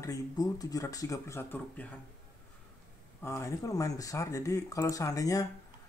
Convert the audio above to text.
731 rupiahan. Nah, ini kan lumayan besar. Jadi kalau seandainya